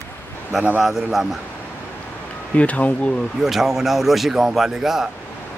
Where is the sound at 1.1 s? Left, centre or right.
Centre.